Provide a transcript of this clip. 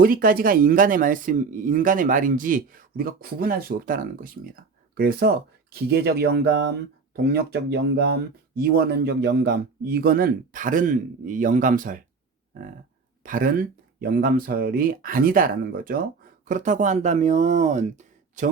어디까지가 인간의 말씀, 인간의 말인지 우리가 구분할 수 없다라는 것입니다. 그래서 기계적 영감, 동력적 영감, 이원론적 영감, 이거는 바른 영감설, 바른 영감설이 아니다라는 거죠. 그렇다고 한다면